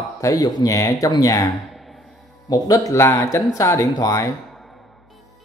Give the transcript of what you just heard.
Thể dục nhẹ trong nhà. Mục đích là tránh xa điện thoại.